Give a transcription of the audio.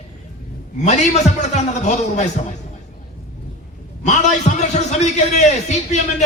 മലീമസപ്പെടുത്താൻ നടന്ന ബോധപൂർവമായ ശ്രമം. മാടായി സംരക്ഷണ സമിതിക്കെതിരെ CPM-ന്റെ.